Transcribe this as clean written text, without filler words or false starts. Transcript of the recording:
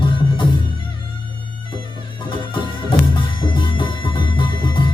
(no speech)